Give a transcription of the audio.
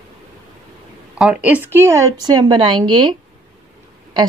और इसकी हेल्प से हम बनाएंगे।